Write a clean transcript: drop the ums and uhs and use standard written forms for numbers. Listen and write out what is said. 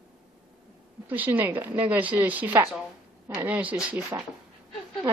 不是那个，那个是稀饭，啊，那个是稀饭。那。